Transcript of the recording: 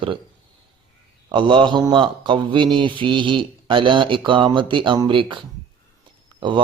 അല്ലാഹുമ്മ ഖവ്വിനി ഫീഹി അലാ ഇഖാമത്തി അംരിക്.